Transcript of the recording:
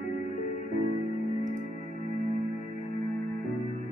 (no speech)